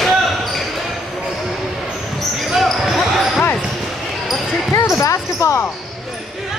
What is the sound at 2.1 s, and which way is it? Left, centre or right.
Basketball bounce, centre.